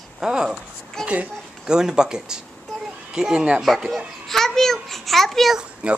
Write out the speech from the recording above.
Oh, okay. Go in the bucket. Get in that bucket. Help you, help you. No.